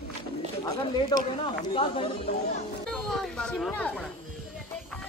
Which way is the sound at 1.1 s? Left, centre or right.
Centre.